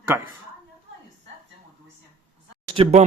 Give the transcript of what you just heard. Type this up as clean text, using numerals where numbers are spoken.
Кайф. Бам.